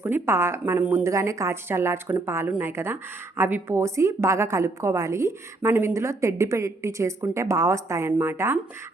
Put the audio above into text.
మనం ముందుగానే కాచి చల్లార్చుకున్న పాలు ఉన్నాయి కదా, అవి పోసి బాగా కలుపుకోవాలి. మనం ఇందులో తెడ్డి పెట్టి చేసుకుంటే బాగా వస్తాయన్నమాట.